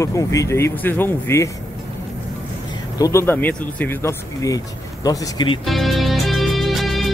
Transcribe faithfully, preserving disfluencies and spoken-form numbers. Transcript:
Com o vídeo aí, vocês vão ver todo o andamento do serviço do nosso cliente, nosso inscrito.